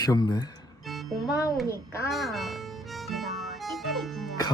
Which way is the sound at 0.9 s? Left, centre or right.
Centre.